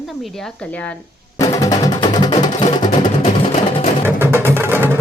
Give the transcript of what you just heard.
Media, Kalyan.